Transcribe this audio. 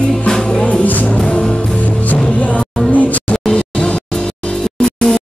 微笑，只要你知道，